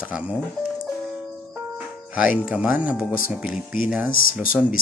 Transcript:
Kamo? Hain ka man ha bug-os nga Pilipinas, Luzon,